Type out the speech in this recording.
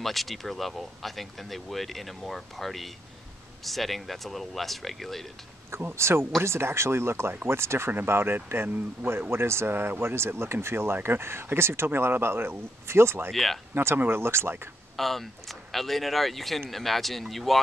Much deeper level, I think, than they would in a more party setting that's a little less regulated. Cool. So what does it actually look like? What's different about it, and what does it look and feel like? I guess you've told me a lot about what it feels like. Yeah. Now tell me what it looks like. At LateNite Art, you can imagine you walk